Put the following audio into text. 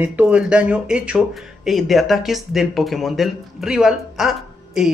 Todo el daño hecho de ataques del Pokémon del rival a